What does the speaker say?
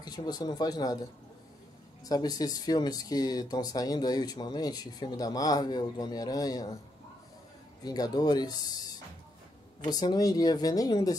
Marketing você não faz nada. Sabe esses filmes que estão saindo aí ultimamente? Filme da Marvel, do Homem-Aranha, Vingadores. Você não iria ver nenhum desses.